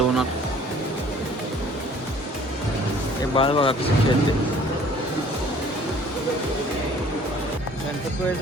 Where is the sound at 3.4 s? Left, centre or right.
Centre.